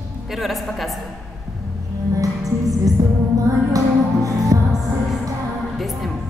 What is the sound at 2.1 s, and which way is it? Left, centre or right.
Music, right.